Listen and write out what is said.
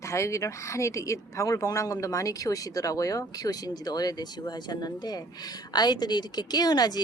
다육이를 많이 방울복랑금도 많이 키우시더라고요. 키우신 지도 오래되시고 하셨는데 아이들이 이렇게 깨어나지.